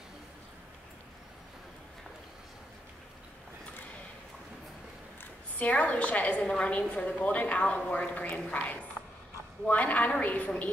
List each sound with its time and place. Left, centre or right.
5.6 s a woman's voice: left